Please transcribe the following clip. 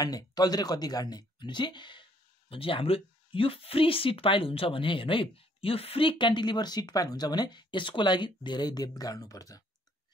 गाड्ने, तलतिर कति गाड्ने भनेपछि हाम्रो यो free seat pile हुन्छ भने हेर्नु है, यो free cantilever seat pile हुन्छ भने यसको लागि धेरै डेप्थ गाड्नुपर्छ।